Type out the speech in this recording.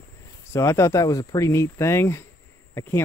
So I thought that was a pretty neat thing. I can't